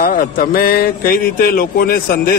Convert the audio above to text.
તમે કઈ રીતે લોકોને સંદેશ